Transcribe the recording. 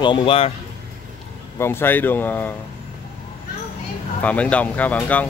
Lộ 13, vòng xoay đường Phạm Văn Đồng, Kha Vạn Cân.